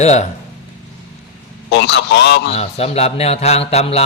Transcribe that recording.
ด้อ ผมครับผม สำหรับแนวทางตำลา